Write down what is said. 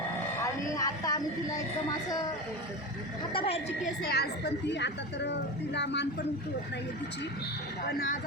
आणि आता आम्ही तिला एकदम असं हाताबाहेरची केस आहे आज पण ती. आता तर तिला मान पण उठवत नाही आहे तिची, पण आज.